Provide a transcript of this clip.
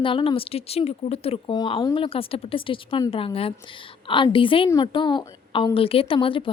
இருந்தாலும் நம்ம ஸ்டிச்சிங்க்கு கொடுத்துருக்கோம், அவங்களும் கஷ்டப்பட்டு ஸ்டிச் பண்ணுறாங்க. டிசைன் மட்டும் அவங்களுக்கு ஏற்ற மாதிரி.